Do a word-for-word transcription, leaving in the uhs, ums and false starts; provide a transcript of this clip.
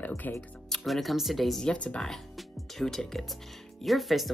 Okay, when it comes to Daisies, you have to buy two tickets. Your festival.